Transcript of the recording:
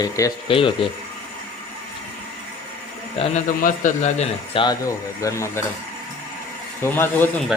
Test કર્યો છે, તને તો મસ્ત જ લાગે ને ચા. જો ભાઈ, ગરમા ગરમ. ચોમાસું હતું ને ભાઈ.